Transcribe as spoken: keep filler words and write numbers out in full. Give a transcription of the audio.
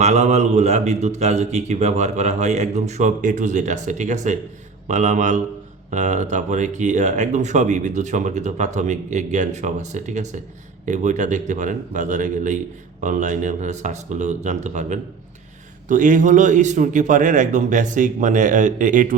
মালামালগুলা বিদ্যুৎ কাজে কি কি ব্যবহার করা হয় একদম সব এ টু জেড আছে, ঠিক আছে। মালামাল, তারপরে কি একদম সবই বিদ্যুৎ সম্পর্কিত প্রাথমিক জ্ঞান সব আছে, ঠিক আছে। এই বইটা দেখতে পারেন, বাজারে গেলেই অনলাইনে আপনারা সার্চ করলেও জানতে পারবেন। তো এই হলো স্টোর কিপারের একদম বেসিক, মানে এ টু।